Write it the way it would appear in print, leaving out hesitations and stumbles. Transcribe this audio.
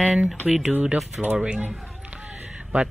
And we do the flooring. But